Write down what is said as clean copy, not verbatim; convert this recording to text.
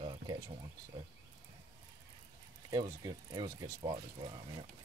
catch one. So it was good. It was a good spot as well. I mean.